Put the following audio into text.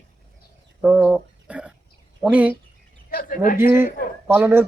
তো উনি মুরগি পালনের।